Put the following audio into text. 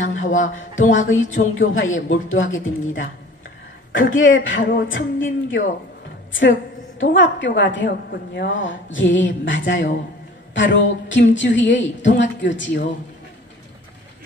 양화와 동학의 종교화에 몰두하게 됩니다. 그게 바로 청림교, 즉 동학교가 되었군요. 예, 맞아요. 바로 김주희의 동학교지요.